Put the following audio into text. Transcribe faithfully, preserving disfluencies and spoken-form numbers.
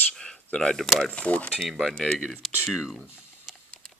Then I divide fourteen by negative two.